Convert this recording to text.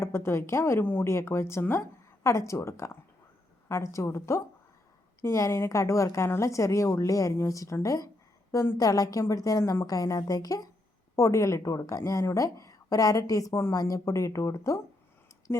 അടുപ്പത്ത് വയ്ക്കാം. ഒരു മൂടിയൊക്കെ വെച്ചൊന്ന് അടച്ചു കൊടുക്കാം. അടച്ചു കൊടുത്തു. ഇനി ഞാനിതിന് കടുക് വറുക്കാനുള്ള ചെറിയ ഉള്ളി അരിഞ്ഞു വെച്ചിട്ടുണ്ട്. ഇതൊന്ന് തിളയ്ക്കുമ്പോഴത്തേനും നമുക്കതിനകത്തേക്ക് പൊടികളിട്ട് കൊടുക്കാം. ഞാനിവിടെ ഒരു അര ടീസ്പൂൺ മഞ്ഞൾപ്പൊടി ഇട്ട് കൊടുത്തു. ഇനി